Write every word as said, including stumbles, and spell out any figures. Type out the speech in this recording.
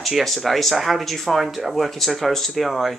Yesterday, so how did you find working so close to the eye?